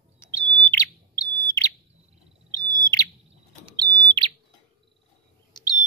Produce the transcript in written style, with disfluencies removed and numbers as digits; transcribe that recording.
(no speech)